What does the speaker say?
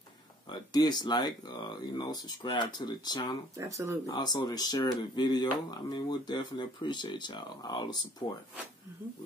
a dislike, you know, subscribe to the channel. Absolutely. Also to share the video. I mean, we'll definitely appreciate y'all, all the support.